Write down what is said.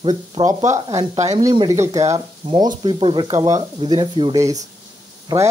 With proper and timely medical care, most people recover within a few days. Rare.